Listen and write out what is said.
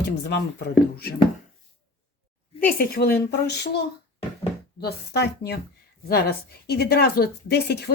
Потім з вами продовжимо. 10 хвилин пройшло, достатньо зараз. І відразу 10 хвилин.